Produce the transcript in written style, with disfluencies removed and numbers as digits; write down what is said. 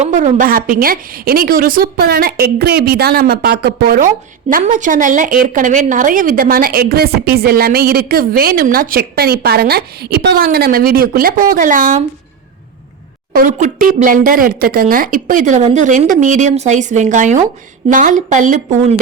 ரொம்ப ரொம்ப ஹாப்பிங்க. இன்னைக்கு ஒரு சூப்பரான எக் கிரேவி தான் நம்ம பார்க்க போகிறோம். நம்ம சேனலில் ஏற்கனவே நிறைய விதமான எக் ரெசிபிஸ் எல்லாமே இருக்குது. வேணும்னா செக் பண்ணி பாருங்க. இப்போ வாங்க நம்ம வீடியோக்குள்ளே போகலாம். ஒரு குட்டி பிளெண்டர் எடுத்துக்கோங்க. இப்போ இதில் வந்து 2 மீடியம் சைஸ் வெங்காயம், 4 பல்லு பூண்டு.